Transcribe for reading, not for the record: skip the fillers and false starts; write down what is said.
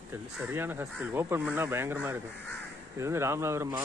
சரியான hospital. Open பண்ணால் பயங்கரமாக இருக்கும். இது வந்து ராமநாதபுரம்.